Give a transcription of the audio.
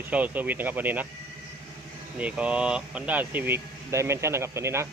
Show Service นะครับวันนี้นะ นี่ก็ Honda Civic Dimension นะครับตัวนี้นะ